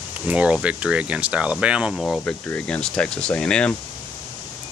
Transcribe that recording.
Moral victory against Alabama, moral victory against Texas A&M.